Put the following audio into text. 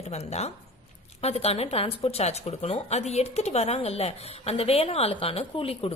வந்தா அதுக்கான transport charge கொடுக்கணும். அது எடுத்துட்டு வராங்கல்ல, அந்த வேலை ஆளுக்கான கூலி கொடுக்கணும்.